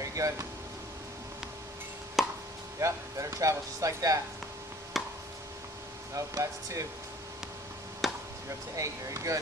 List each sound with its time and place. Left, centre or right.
0.0 s air conditioning: right
2.2 s chopping: centre
2.8 s speech: right
4.9 s chop: centre
6.1 s speech: right
8.0 s a sound: centre
8.7 s speech: right